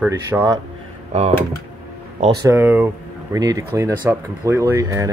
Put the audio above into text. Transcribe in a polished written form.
Pretty shot. Also, we need to clean this up completely, and